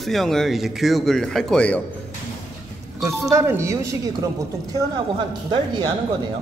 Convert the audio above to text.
수영을 이제 교육을 할 거예요. 그 수달은 이유식이 그럼 보통 태어나고 한 2달 뒤에 하는 거네요.